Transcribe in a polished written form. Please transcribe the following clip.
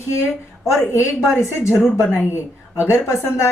देखिए और एक बार इसे जरूर बनाइए। अगर पसंद आए।